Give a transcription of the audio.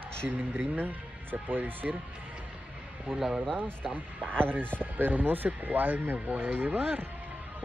Chilindrina, se puede decir. Pues la verdad están padres, pero no sé cuál me voy a llevar.